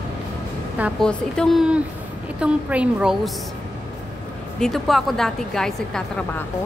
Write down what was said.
Tapos, itong Primrose. Dito po ako dati, guys, nagtatrabaho.